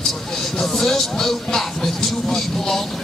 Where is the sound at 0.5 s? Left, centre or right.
Centre.